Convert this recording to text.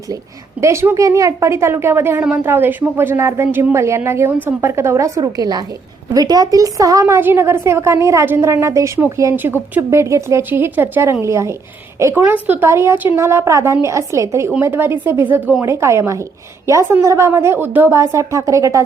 देशमुख यांनी आटपाडी तालुक्यामध्ये हनुमंतराव देशमुख व जनार्दन झिंबल यांना घेऊन संपर्क दौरा सुरू केला आहे. विट्यातील सहा माजी नगरसेवकांनी राजेंद्रअण्णा देशमुख यांची गुपचूप भेट घेतल्याचीही चर्चा रंगली आहे. एकूणच तुतारी या चिन्हाला प्राधान्य असले तरी उमेदवारीचे भिजत गोंगडे कायम आहे. या संदर्भामध्ये उद्धव बाळासाहेब ठाकरे गटाचे.